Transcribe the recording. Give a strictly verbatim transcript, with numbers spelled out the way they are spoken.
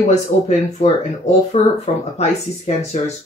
Was open for an offer from a Pisces, Cancer,